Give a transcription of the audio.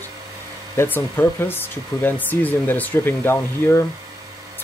That's on purpose to prevent cesium that is dripping down here.